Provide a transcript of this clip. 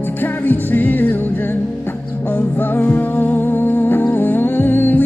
To carry children of our own.